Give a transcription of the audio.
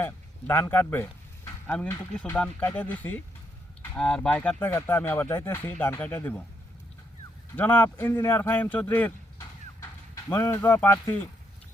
ধান কাটবে। আমি কিন্তু কিছু ধান কাটে দিছি, আর বাই কাটতে কাটতে আমি আবার যাইতেছি, ধান কাটে দিব। জনাব ইঞ্জিনিয়ার ফাহিম চৌধুরীর মনোনীত প্রার্থী।